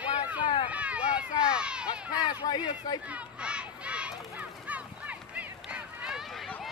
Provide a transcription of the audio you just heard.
Wide side, wide side. Watch pass right here, safety.